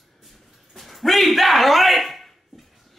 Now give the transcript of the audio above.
Read that, all right?